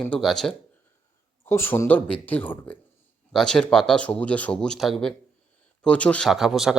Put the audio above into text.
কিন্তু গাছের খুব সুন্দর বৃদ্ধি ঘটবে। গাছের পাতা সবুজে সবুজ থাকবে, প্রচুর শাখা প্রশাখা।